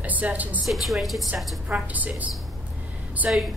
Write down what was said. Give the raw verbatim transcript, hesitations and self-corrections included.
A certain situated set of practices. So